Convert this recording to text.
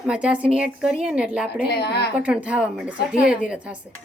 માં ચાસણી એડ કરીએ ને એટલે આપણે કઠણ થવા માંડે છે, ધીરે ધીરે થશે.